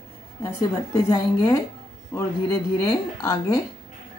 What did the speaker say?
ऐसे भरते जाएंगे और धीरे धीरे आगे।